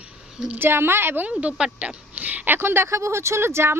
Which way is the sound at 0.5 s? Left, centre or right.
Right.